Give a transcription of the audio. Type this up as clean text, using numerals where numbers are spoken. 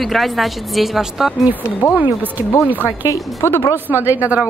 Играть, значит, здесь во что? Ни в футбол, ни в баскетбол, ни в хоккей. Буду просто смотреть на траву.